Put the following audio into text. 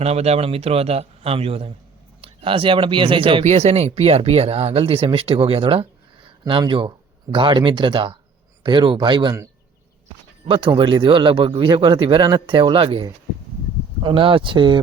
ઘણા બધા આપણા મિત્રો હતા. આમ જુઓ તમે, આ છે આપણા પીએસઆઈ સાહેબ. પીએસઆઈ નહીં, પીઆર, પીઆર. હા, ગલતી સે મિસ્ટેક હો ગયા થોડા. નામ જો, ગાઢ મિત્રતા, ભેરું ભાઈબંધ, બધું ભરી લીધું હો. લગભગ 20 વર્ષથી ભેરા નથી થયા એવું લાગે. અને આ છે.